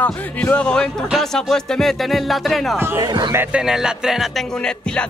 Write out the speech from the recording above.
Y luego en tu casa pues te meten en la trena. Me meten en la trena, tengo un estilo.